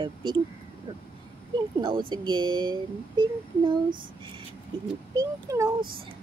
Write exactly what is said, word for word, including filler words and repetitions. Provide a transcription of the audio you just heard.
Pink, pink nose again. Pink nose. Pink, pink nose.